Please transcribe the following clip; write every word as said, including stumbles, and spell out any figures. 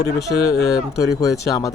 পরিবেশে তৈরি হয়েছে আমাদের।